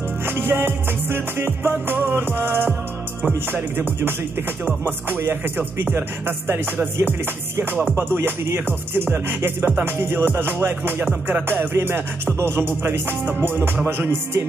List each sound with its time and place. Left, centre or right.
0.2 s music: right